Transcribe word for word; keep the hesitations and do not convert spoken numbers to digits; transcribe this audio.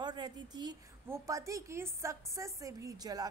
रहती थी, वो पति की सक्सेस से भी जला।